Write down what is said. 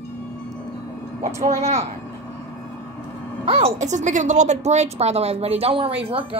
What's going on? Oh, it's just making a little bit bridge, by the way, everybody. Don't worry, we're good.